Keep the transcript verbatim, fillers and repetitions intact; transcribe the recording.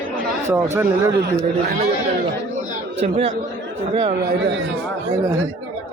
So ఒకసారి నెల్లూరు చూపి ready. చెప్పిన చెప్పిన అయిపోయా అయిపోయా.